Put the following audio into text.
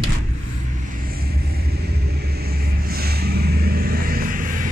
(no speech)